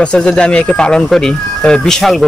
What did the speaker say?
বছর যদি আমি একে পালন করি তবে বিশাল।